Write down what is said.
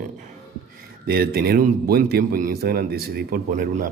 De tener un buen tiempo en Instagram, decidí por poner una